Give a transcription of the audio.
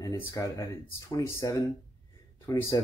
And it's got, it's 27